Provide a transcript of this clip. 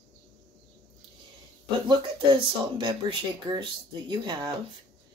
But look at the salt and pepper shakers that you have.